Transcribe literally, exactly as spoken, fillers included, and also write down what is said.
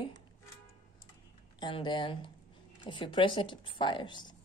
And then if you press it, it fires.